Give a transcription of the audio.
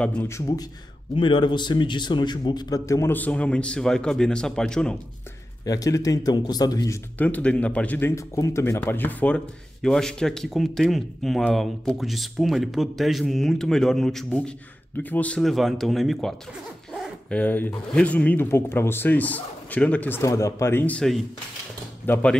Cabe no notebook, o melhor é você medir seu notebook para ter uma noção realmente se vai caber nessa parte ou não. Aqui ele tem então um costado rígido tanto dentro na parte de dentro como também na parte de fora. E eu acho que aqui, como tem um pouco de espuma, ele protege muito melhor o notebook do que você levar então na M4. Resumindo um pouco para vocês, tirando a questão da aparência.